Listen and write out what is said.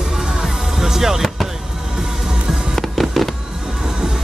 有笑脸，对。